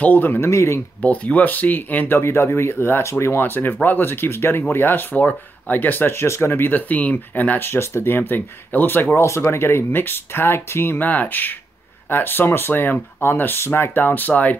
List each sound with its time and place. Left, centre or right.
0.0 s speech: left
0.4 s speech: left
1.0 s speech: left
2.1 s speech: left
11.0 s speech: left